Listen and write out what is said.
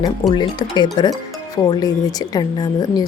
ഉള്ളിലത്തെ paper fold ചെയ്ത് വെച്ച് രണ്ടാമത്.